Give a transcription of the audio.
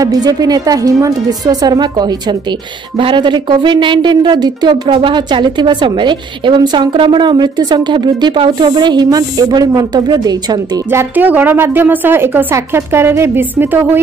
BJP ନେତା ହିମନ୍ତ ବିଶ୍ୱ ଶର୍ମା କହିଛନ୍ତି। ଭାରତରେ କୋଭିଡ-19ର ଦ୍ୱିତୀୟ ପ୍ରବାହ ଚାଲିଥିବା ସମୟରେ ଏବଂ ସଂକ୍ରମଣ ଓ ମୃତ୍ୟୁ ସଂଖ୍ୟା ବୃଦ୍ଧି ପାଉଥିବା ବେଳେ ହିମନ୍ତ ଏଭଳି ମନ୍ତବ୍ୟ ଦେଇଛନ୍ତି। ଜାତୀୟ ଗଣମାଧ୍ୟମ ସହ ଏକ ସାକ୍ଷାତକାରରେ ବିସ୍ମିତ ହୋଇ।